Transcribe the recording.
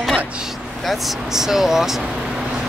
Much. That's so awesome.